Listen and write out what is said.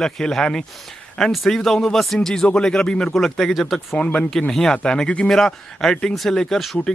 खेल है नहीं। एंड सही बताऊँ तो बस इन चीज़ों को लेकर अभी मेरे को लगता है कि जब तक फ़ोन बन के नहीं आता है ना, क्योंकि मेरा एडिटिंग से लेकर शूटिंग।